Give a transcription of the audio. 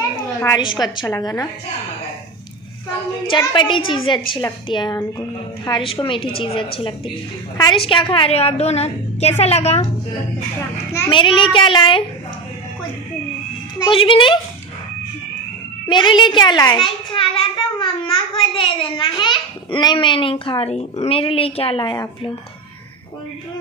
हारिश को अच्छा लगा ना? चटपटी चीज़ें अच्छी लगती है अयान को, हारिश को मीठी चीज़ें अच्छी लगती है। हारिश क्या खा रहे हो आप? डोनट कैसा लगा? मेरे लिए क्या लाए? कुछ भी नहीं। मेरे लिए क्या लाए? नहीं खा रहा तो मम्मा को दे देना है। नहीं मैं नहीं खा रही। मेरे लिए क्या लाए आप लोग?